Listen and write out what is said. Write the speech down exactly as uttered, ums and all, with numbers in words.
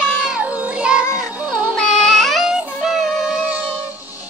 Ulo, umaasa.